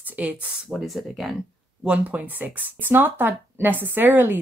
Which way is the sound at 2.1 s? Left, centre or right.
Right.